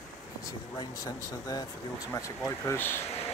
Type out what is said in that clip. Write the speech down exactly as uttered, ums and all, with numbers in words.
You can see the rain sensor there for the automatic wipers.